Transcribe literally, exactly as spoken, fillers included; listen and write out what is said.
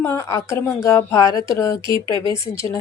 అక్రమంగా భారత్లోకి ప్రవేశించిన.